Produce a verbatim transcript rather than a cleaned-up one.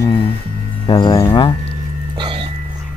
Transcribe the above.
うん、ただいま。